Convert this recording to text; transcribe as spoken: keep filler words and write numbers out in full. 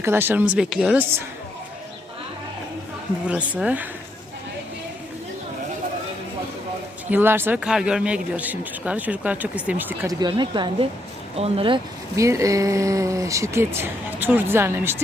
Arkadaşlarımızı bekliyoruz. Burası. Yıllar sonra kar görmeye gidiyoruz şimdi çocuklarla. Çocuklar çok istemişti karı görmek. Ben de onlara bir e, şirket tur düzenlemiştik.